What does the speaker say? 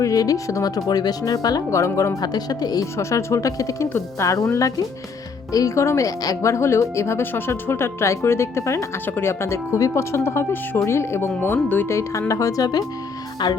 Ready, শুধুমাত্র পরিবেশনের পালা। গরম গরম ভাতের সাথে এই শশার ঝোলটা খেতে কিন্তু দারুণ লাগে। এই গরমে একবার হলেও এভাবে শশার ঝোলটা ট্রাই করে দেখতে পারেন। আশা করি আপনাদের খুবই পছন্দ হবে। শরীর এবং মন দুইটাই ঠান্ডা হয়ে যাবে। আর